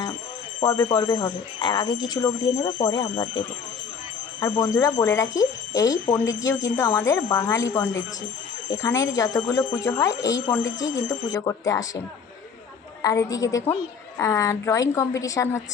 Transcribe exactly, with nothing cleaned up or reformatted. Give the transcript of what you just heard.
পর্বে পর্বে হবে। আগে কিছু লোক দিয়ে নেবে, পরে আমরা দেবো। আর বন্ধুরা বলে রাখি, এই পণ্ডিতজিও কিন্তু আমাদের বাঙালি পণ্ডিতজি। এখানের যতগুলো পুজো হয় এই পণ্ডিতজি কিন্তু পুজো করতে আসেন। আর এদিকে দেখুন ড্রয়িং কম্পিটিশান হচ্ছে।